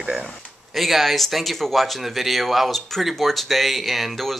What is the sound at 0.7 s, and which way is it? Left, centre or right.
Speech, centre.